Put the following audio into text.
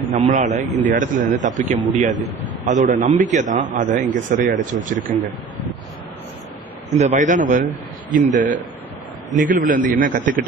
நம்மளால இந்த இடத்துல இருந்து தப்பிக்க முடியாது. அதோட நம்பிக்கை தான் அதை இங்க சிறை அடைச்சு வச்சிருக்குங்க. இந்த வயதானவர் இந்த நிகழ்வுல இருந்து என்ன கத்துக்கிட்டார்?